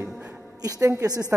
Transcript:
Ich denke, es ist